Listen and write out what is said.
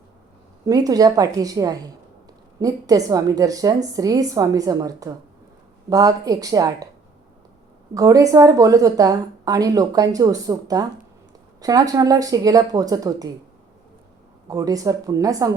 मी तुझ्या पाठीशी आहे. नित्य स्वामी दर्शन. श्री स्वामी समर्थ. भाग 108. घोडेस्वार बोलत होता आणि लोकांची उत्सुकता क्षणाक्षणाला शिगेला पोहोचत होती. घोडेस्वार पुन्हा सांगू.